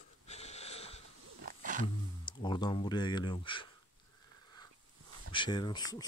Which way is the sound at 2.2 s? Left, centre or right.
Centre.